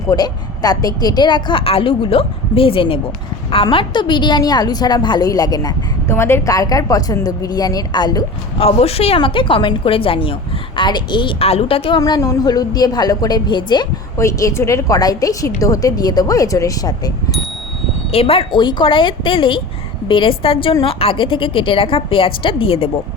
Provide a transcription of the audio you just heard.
করে তাতে কেটে রাখা আলুগুলো ভেজে নেব। আমার তো বিরিয়ানি আলু ছাড়া ভালোই লাগে না। তোমাদের কার কার পছন্দ বিরিয়ানির আলু অবশ্যই আমাকে কমেন্ট করে জানিও। আর এই আলুটাকেও আমরা নুন হলুদ দিয়ে ভালো করে ভেজে ওই এঁচোড়ের কড়াইতেই সিদ্ধ হতে দিয়ে দেবো এঁচোড়ের সাথে। এবার ওই কড়াইয়ের তেলেই বেরেস্তার জন্য আগে থেকে কেটে রাখা পেঁয়াজটা দিয়ে দেবো।